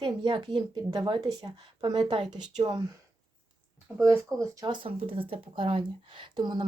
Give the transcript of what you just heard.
тим, як їм піддаватися, пам'ятайте, що обов'язково з часом буде за це покарання. Тому